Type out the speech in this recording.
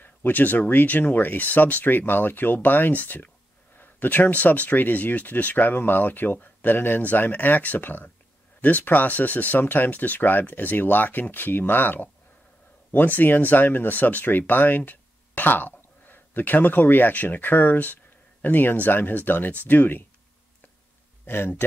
which is a region where a substrate molecule binds to. The term substrate is used to describe a molecule that an enzyme acts upon. This process is sometimes described as a lock and key model. Once the enzyme and the substrate bind, pow, the chemical reaction occurs and the enzyme has done its duty. And